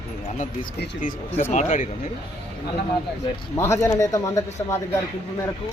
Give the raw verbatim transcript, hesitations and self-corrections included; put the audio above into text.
అన్న తీసుకు తీసు ఒకసారి మాట్లాడిరా మీరు? మహాజన నేత మందకృష్ణ మాదిగ గారి పిలుపు మేరకు.